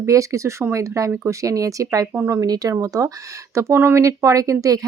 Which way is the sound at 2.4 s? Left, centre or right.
Right.